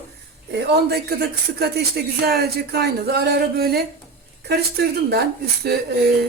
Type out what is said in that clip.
10 dakikada kısık ateşte güzelce kaynadı. Ara ara böyle karıştırdım ben. Üstü.